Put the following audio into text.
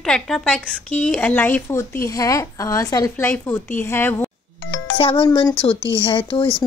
Tetra PACS की life होती है, सेल्फ लाइफ होती है, वो 7 मंथ्स होती है। तो इसमें।